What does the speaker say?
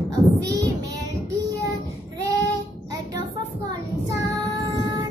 A female deer, ray, a dove of golden sun.